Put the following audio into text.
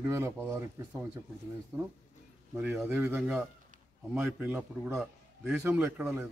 2016 ఇప్పిస్తామని చెప్పి తెలియజేస్తున్నాం. మరి అదేవిధంగా అమ్మాయి పెళ్ళప్పుడు కూడా దేశంలో ఎక్కడా లేదు.